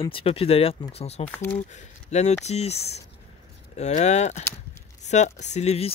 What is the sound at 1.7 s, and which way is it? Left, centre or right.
Speech, left.